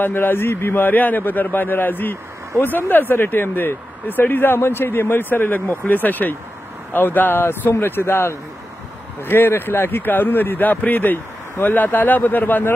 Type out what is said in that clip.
باندې راځي، بیماریانې به در باندې راځي. اوس هم در سره ټیم دی، د سړي زامن شئ، د ملک سره لږ مخلصه شئ او دا څومره چې دا غیر اخلاقي کارونه دي دا پرېږدئ، نو الله تعالی به در باندې.